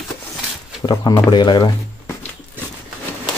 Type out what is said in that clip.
पूरा फाड़ना पड़ेगा लग रहा है।